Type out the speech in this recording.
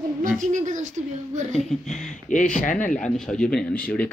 नचिनेको जस्तो व्यवहार। ए सानो लानुस्, हजुर पनि हान्नुहोस् एउटै।